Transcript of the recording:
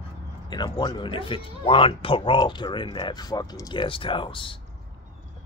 And I'm wondering if it's Juan Peralta in that fucking guest house.